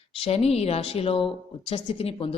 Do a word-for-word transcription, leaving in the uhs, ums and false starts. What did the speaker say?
శని ఈ రాశిలో ఉచ్చస్థితిని పొందు.